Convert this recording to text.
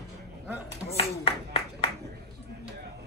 Oh.